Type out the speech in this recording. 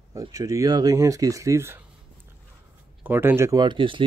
अच्छा जी, ये आ गई हैं इसकी sleeves, cotton jacquard की स्लीव।